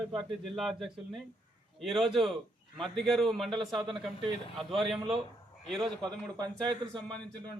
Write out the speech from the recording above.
party జిల్లా అధ్యక్షుల్ని ఈరోజు మద్దిగరువు మండల సాధన కమిటీ ఆధ్వర్యంలో ఈరోజు 13 పంచాయతీలకు సంబంధించినటువంటి